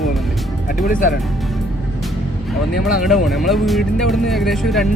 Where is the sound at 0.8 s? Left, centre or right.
Centre.